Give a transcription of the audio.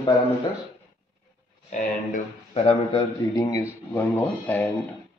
Parameters and parameter reading is going on, and